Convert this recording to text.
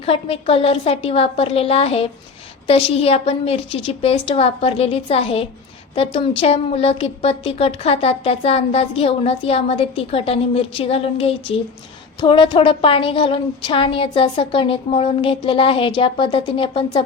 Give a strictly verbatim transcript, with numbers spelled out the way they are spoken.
तिखट मी कलरसाठी वापरलेला आहे, तशी ही आपण मिरचीची पेस्ट वापरलेलीच आहे. तर तुमच्या मुलं कितपत तिखट खातात त्याचा अंदाज घेऊनच यामध्ये तिखट आणि मिरची घालून घ्यायची. थोडं थोडं पाणी घालून छान याचं असं कणिक मळून घेतलेलं आहे. ज्या पद्धतीने आपण चप.